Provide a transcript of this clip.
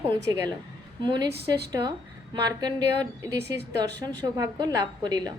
পৌঁছে গেল। মুনিশ্রেষ্ঠ মার্কণ্ডেয় ঋষির দর্শন সৌভাগ্য লাভ করিল।